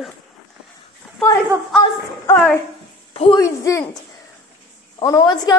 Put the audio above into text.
Five of us are poisoned. Oh no, it's gonna.